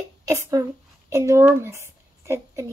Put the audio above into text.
It's enormous, said Benny.